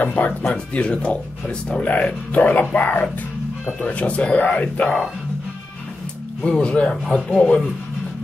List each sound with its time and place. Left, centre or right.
0.0 s speech: left
6.4 s speech: left
6.9 s speech: centre